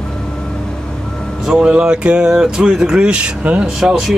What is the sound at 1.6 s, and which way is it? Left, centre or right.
Speech, centre.